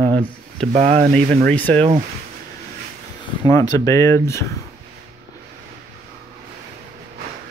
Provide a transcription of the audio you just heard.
To buy and even resell. Lots of beds.